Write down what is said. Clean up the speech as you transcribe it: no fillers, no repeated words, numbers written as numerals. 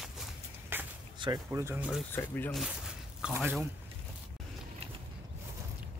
Side पूरे जंगल, इस side भी जंगल, कहाँ जाऊँ?